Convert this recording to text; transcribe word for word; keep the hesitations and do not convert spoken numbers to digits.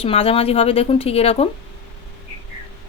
মাঝামাঝি হবে দেখুন ঠিক এরকম।